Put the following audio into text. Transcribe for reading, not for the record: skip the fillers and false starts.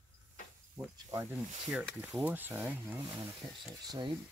Which I didn't tear it before, so I'm going to catch that seed.